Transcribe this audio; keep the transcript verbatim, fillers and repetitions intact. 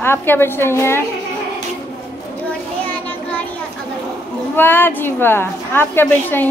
आप क्या बेच रही हैं? वाला गाड़ी। वाह जी वाह। आप क्या बेच रही हैं?